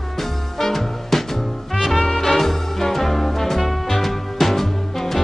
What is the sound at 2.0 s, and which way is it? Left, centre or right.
Music, left.